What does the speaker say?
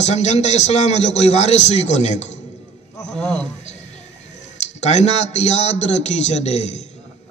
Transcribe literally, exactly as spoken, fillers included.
سمجهن ته اسلام جو ڪوئي وارث ئي ڪونهي ڪو۔ ڪائنات ياد رکي ڇڏي۔